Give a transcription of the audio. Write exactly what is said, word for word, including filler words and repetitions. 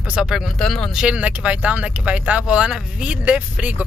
O pessoal perguntando, Sheila, onde é que vai estar, onde é que vai estar? Eu vou lá na Videfrigo.